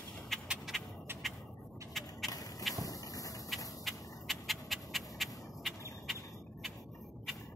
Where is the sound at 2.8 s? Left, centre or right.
Left.